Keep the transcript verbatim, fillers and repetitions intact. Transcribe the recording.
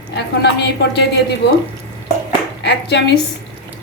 এখন আমি এই পর্যায়ে দিয়ে দিব এক চামচ।